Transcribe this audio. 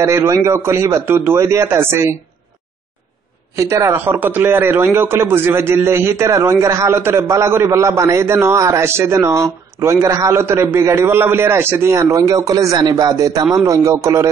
Rohingya ókkol híbattú duwai diyat asé. Hítarar hórkot loiyaré Rohingya ókkole buzí faijjíl de, hítara Rohingyar hálotoré bála goríbolla banaiyé de noó ar aiccé de noó, Rohingyar hálotoré bigaçíbolla bóliyaré aiccé de yían Rohingya ókkole zani baade tamam Rohingya ókkolore.